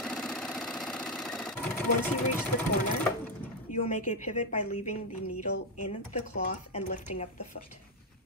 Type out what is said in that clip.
Once you reach the corner, you will make a pivot by leaving the needle in the cloth and lifting up the foot.